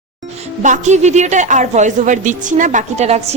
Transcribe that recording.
বাকি ভিডিওটা আর voice over দিচ্ছি না, বাকিটা রাখছি।